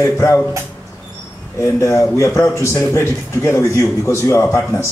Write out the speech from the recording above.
Very proud, and we are proud to celebrate it together with you because you are our partners.